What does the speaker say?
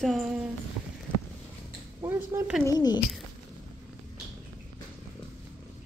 Where's my panini?